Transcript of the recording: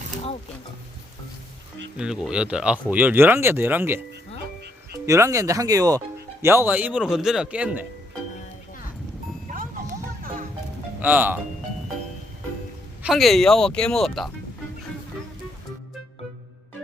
9개인가? 일곱, 여덟, 아홉, 열, 11개다, 11개. 11개인데 한 개 요, 야호가 입으로 건드려 깼네. 어. 한 개 야호가 깨먹었다.